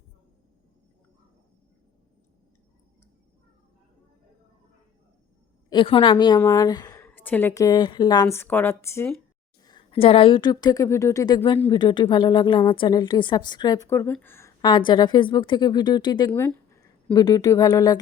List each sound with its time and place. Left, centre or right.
5.7 s a woman's voice: left